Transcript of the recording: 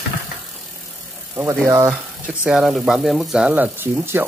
Vâng, và thì chiếc xe đang được bán với mức giá là 9 triệu.